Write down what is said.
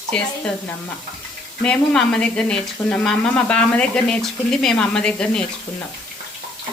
చేస్తుంది అమ్మ. మేము మా అమ్మ దగ్గర నేర్చుకున్నాం. మా అమ్మ మా బామ్మ దగ్గర నేర్చుకుంది, మేము అమ్మ దగ్గర నేర్చుకున్నాం.